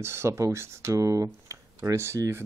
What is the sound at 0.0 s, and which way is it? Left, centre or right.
Speech, right.